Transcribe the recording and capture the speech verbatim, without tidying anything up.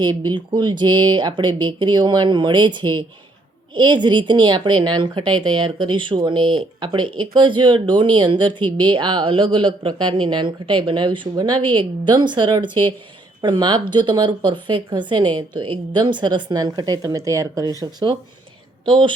બિલકુલ જે આપણે બેકરીઓમાં મળે છે એ જ રીતની આપણે નાનખટાઈ તૈયાર કરીશું અને આપણે એક જ ડોની અંદરથી બે આ અલગ અલગ પ્રકારની નાનખટાઈ બનાવીશું. બનાવવી એકદમ સરળ છે, પણ માપ જો તમારું પરફેક્ટ હશે ને તો એકદમ સરસ નાનખટાઈ તમે તૈયાર કરી શકશો. તો.